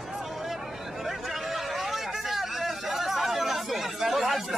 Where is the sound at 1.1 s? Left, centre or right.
Centre.